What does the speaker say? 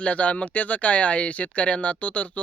मग त्याचं काय आहे शेतकऱ्यांना तो तर.